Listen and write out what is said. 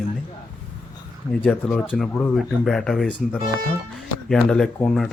ఈ జతలో వచ్చినప్పుడు వీటిని బేటా వేసిన తర్వాత ఎండలు ఎక్కువ ఉన్న.